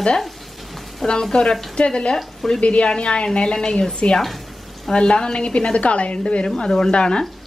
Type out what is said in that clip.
അപ്പോൾ നമുക്ക് ഒരൊറ്റ ഇതിൽ ഫുൾ ബിരിയാണി ആ എണ്ണയിൽ തന്നെ യൂസ് ചെയ്യാം. അതല്ലാന്നുണ്ടെങ്കിൽ പിന്നെ അത് കളയേണ്ടി വരും, അതുകൊണ്ടാണ്.